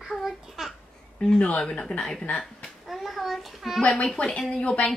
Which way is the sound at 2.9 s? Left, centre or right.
Centre.